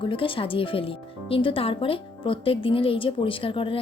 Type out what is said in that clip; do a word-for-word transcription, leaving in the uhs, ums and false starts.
গুলোকে সাজিয়ে ফেলি। কিন্তু তারপরে প্রত্যেক দিনের এই যে পরিষ্কার করার।